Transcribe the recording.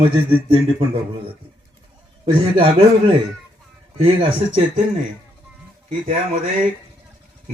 म्हणजे दिंडी पंढरपूरला जाते. म्हणजे हे एक आगळं वेगळं आहे. हे एक असं चैतन्य आहे की त्यामध्ये.